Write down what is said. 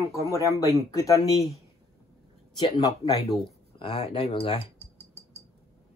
Có một em bình Kutani triện mộc đầy đủ. Đấy, đây mọi người.